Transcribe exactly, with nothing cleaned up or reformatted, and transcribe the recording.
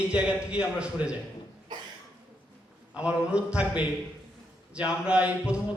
এই জায়গা থেকে আমরা সরে যাই। আমার অনুরোধ থাকবে যে আমরা এই প্রথমত।